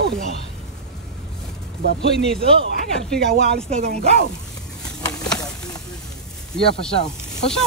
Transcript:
Lord. But putting this up, I got to figure out where all this stuff going to go. Yeah, for sure. For sure.